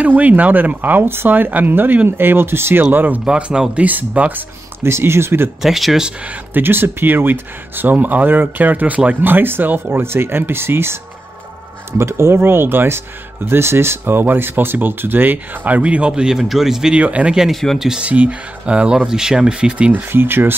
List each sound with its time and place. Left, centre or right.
0.0 s speech: right
2.8 s speech: right
3.3 s speech: centre
3.8 s speech: right
4.8 s speech: right
5.6 s speech: centre
6.2 s speech: right
10.0 s speech: right
12.0 s speech: right; by 16.9 s centre
16.9 s speech: right
17.5 s speech: centre
17.7 s speech: centre
18.0 s speech: right
20.1 s speech: right